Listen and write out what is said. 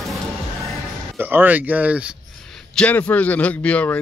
All right, guys. Jennifer's gonna hook me up right